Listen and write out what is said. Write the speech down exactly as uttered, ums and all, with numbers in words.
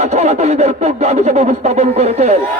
সনাতনীদের প্রোগ্রাম হিসেবে উপস্থাপন করেছেন।